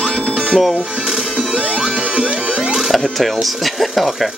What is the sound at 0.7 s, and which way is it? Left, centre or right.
Speech, right.